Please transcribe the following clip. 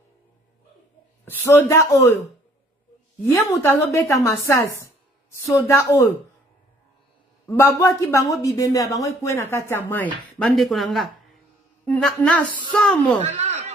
Soda oyo ye moto azobeta masasi, soda oyo babwaki bango, bibembe ya bango ekwe na kati ya mai. Bandeko na nga, na somo.